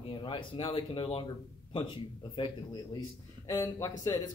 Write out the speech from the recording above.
Again, right? So now they can no longer punch you effectively, at least. And like I said, it's